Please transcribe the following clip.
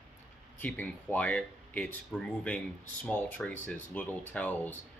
Keeping quiet, it's removing small traces, little tells.